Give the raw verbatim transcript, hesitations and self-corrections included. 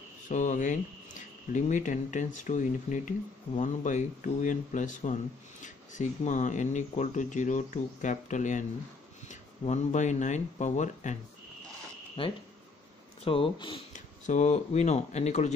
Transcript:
So again limit n tends to infinity one by two n plus one sigma n equal to zero to capital N one by nine power n, right? So so we know n equal to